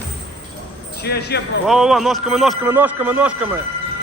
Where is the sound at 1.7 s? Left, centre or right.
Centre.